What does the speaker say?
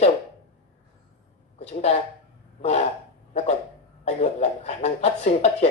Trồng của chúng ta mà nó còn ảnh hưởng là khả năng phát sinh phát triển.